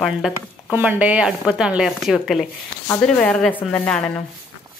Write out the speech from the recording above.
പണ്ടേ അടുപ്പത്താണല്ലോ ഇറച്ചി വെക്കൽ, അതൊരു വേറെ രസം തന്നെയാണല്ലോ.